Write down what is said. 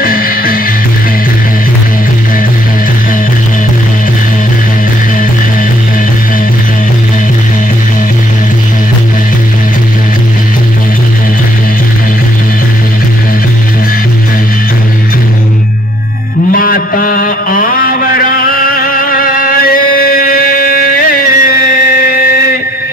माता आवराए।